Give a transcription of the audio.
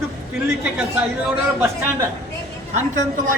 ತಿನ್ಲಿಕ್ಕೆ ಕೆಲಸ. ಇಲ್ಲಿ ನೋಡಿದ್ರೆ ಬಸ್ ಸ್ಟ್ಯಾಂಡ್ ಹಂತ ಹಂತವಾಗಿ.